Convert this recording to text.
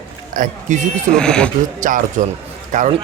কিছু কিছু লোকে বলতেছে চারজন, কারণ।